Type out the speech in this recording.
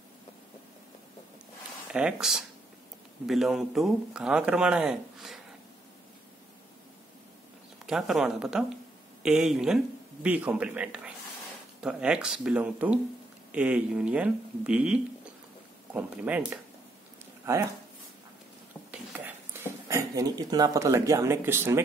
X belong to कहाँ करवाना है, क्या करवाना है बताओ, A union B complement में। तो x belong to A union B complement आया, ठीक है। यानी इतना पता लग गया हमने क्वेश्चन में।